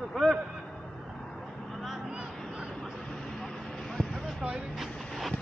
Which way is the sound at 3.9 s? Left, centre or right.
Centre.